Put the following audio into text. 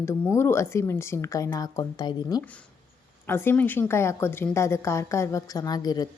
ಒಂದು 3 ಹಸಿಮೆಣ್ಸಿನ್ಕಾಯಿನ ಹಾಕ್ಕೊತಾ ಇದ್ದೀನಿ. ಹಸಿಮೆಣ್ಸಿನ್ಕಾಯಿ ಹಾಕೋದ್ರಿಂದ ಅದು ಖಾರ ಖಾರವಾಗಿ ಚೆನ್ನಾಗಿರುತ್ತೆ.